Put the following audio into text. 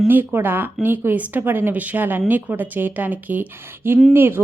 అన్నీ కూడా నీకు ఇష్టపడిన విషయాలన్నీ కూడా చేయటానికి ఇన్ని.